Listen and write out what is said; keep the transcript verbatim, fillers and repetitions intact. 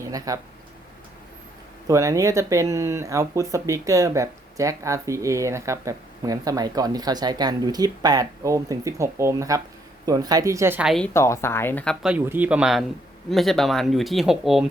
นะครับ ส่วนอันนี้ก็จะเป็น output speaker แบบแจ็ค RCA นะครับ แบบเหมือนสมัยก่อนที่เขาใช้กันอยู่ที่ แปด โอห์มถึง สิบหก โอห์มนะครับ ส่วนใครที่จะใช้ต่อสายนะครับ ก็อยู่ที่ประมาณไม่ใช่ประมาณอยู่ที่ หก โอห์ม